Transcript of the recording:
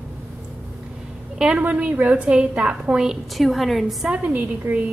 And when we rotate that point 270 degrees,